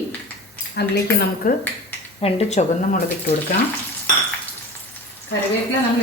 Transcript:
അതിലേക്ക് നമുക്ക് 2 ചുവന്ന മുളക് ഇട്ട് കൊടുക്കാം. കറിവേപ്പില നമ്മൾ